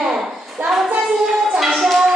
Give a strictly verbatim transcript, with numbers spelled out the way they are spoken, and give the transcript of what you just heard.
来，我们再次热烈掌声。